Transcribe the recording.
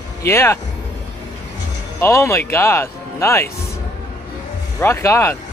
Yeah. Oh my god. Nice. Rock on.